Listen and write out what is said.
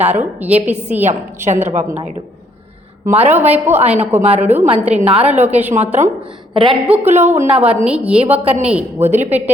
AP CM Chandrababu Naidu. మరోవైపు ఆయన కుమారుడు మంత్రి నారా లోకేష్ మాత్రం రెడ్ బుక్లో ఉన్న వారిని ఏ ఒక్కరిని వదిలిపెట్టే.